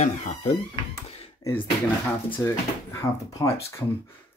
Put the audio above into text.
Going to happen is they're going to have to have the pipes come